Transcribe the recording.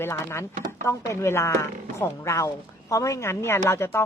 เวลานั้นต้องเป็นเวลาของเรา เพราะไม่งั้นเนี่ยเราจะต้อง